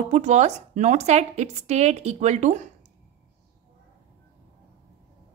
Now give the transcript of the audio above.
Output was not set, it stayed equal to.